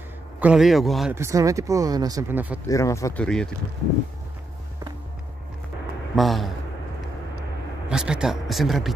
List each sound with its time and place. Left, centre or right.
0.4 s a man's voice: centre
1.1 s speech: centre
2.7 s speech: centre
6.1 s a man's voice: centre
7.9 s speech: centre